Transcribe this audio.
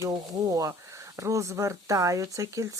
Його розвертаю, це кільце.